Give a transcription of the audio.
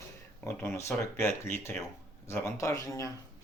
От воно 45 літрів завантаження.